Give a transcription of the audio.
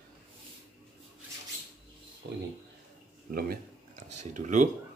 Oh, ini belum ya, kasih dulu.